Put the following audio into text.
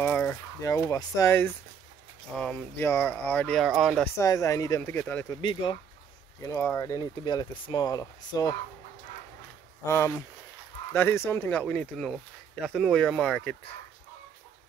Or they are oversized, they are undersized. I need them to get a little bigger, you know, or they need to be a little smaller. So that is something that we need to know. You have to know your market.